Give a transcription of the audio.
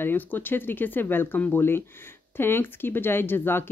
उसको अच्छे तरीके से welcome बोलें। Thanks की बजाय जज़ाक।